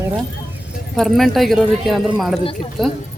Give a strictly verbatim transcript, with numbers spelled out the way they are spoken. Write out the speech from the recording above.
ಪರ್ಮನೆಂಟಾಗಿರೋ ರೀತಿ ಏನಾದರೂ ಮಾಡಬೇಕಿತ್ತು.